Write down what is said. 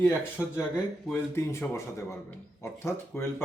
100 জায়গায় কোয়েল 300 বসাতে পারবেন, অর্থাৎ কোয়েল।